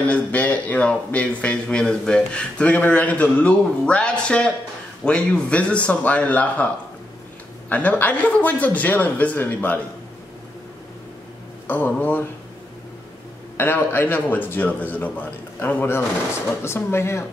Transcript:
In this bed, you know, baby face, we in this bed. So we're gonna be reacting to Lou Ratchet when you visit somebody lock up. I never went to jail and visited anybody. Oh Lord. I never went to jail and visit nobody. I don't know what the hell it is. There's something in my hair.